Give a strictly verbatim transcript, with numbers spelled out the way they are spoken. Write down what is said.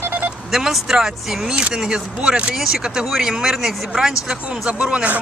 Демонстрації, мітинги, збори та інші категорії мирних зібрань шляхом заборони.